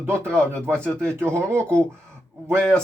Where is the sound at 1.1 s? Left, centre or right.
Right.